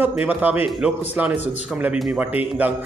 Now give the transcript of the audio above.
මේ වතාවේ ලෝක කුසලානයේ සුදුසුකම් ලැබීමේ වටේ ඉඳන්.